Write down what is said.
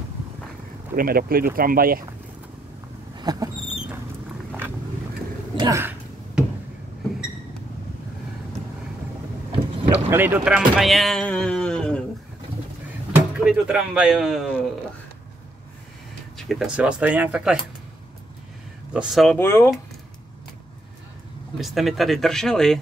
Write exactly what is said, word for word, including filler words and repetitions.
Půjdeme do klidu tramvaje. Do klidu tramvaje. Do klidu tramvaje. Čekejte, já si vás tady nějak takhle zaselbuju, abyste mi tady drželi.